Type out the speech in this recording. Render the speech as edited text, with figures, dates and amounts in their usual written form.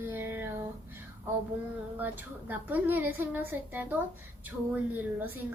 뭔가 나쁜 일이 생겼을 때도 좋은 일로 생각.